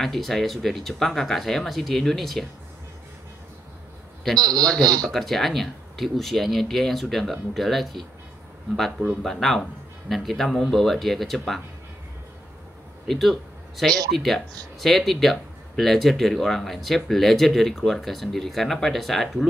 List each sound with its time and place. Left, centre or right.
0.0 s speech: centre
4.4 s a man's voice: right
5.0 s speech: centre
13.0 s a man's voice: centre